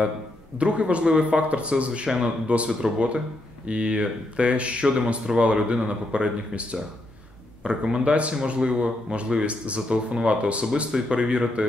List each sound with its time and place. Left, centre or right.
0.6 s speech: right
10.9 s speech: centre
11.1 s speech: right